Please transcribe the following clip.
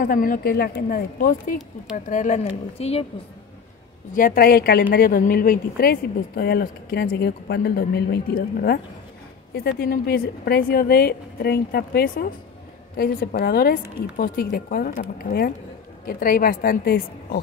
También lo que es la agenda de Postick, pues para traerla en el bolsillo, pues ya trae el calendario 2023 y pues todavía los que quieran seguir ocupando el 2022, ¿verdad? Esta tiene un precio de 30 pesos, trae sus separadores y Postick de cuadros, para que vean que trae bastantes